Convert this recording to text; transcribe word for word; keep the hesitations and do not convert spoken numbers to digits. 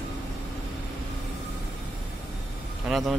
Karena teman.